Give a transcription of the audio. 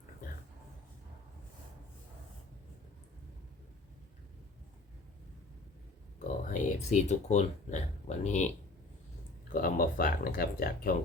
นะ ก็ให้ FC ทุกคนนะวันนี้ ก็เอามาฝากนะครับจากช่อง